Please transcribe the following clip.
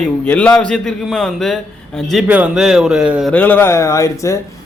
எல்லா விஷயத்திற்குமே வந்து ஜிபே வந்து ஒரு ரெகுலராக ஆயிடுச்சு.